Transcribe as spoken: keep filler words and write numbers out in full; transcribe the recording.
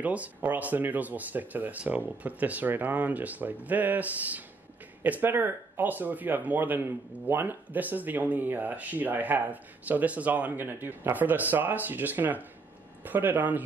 Noodles, or else the noodles will stick to this. So we'll put this right on just like this. It's better also if you have more than one. This is the only uh, sheet I have, so this is all I'm gonna do. Now for the sauce, you're just gonna put it on.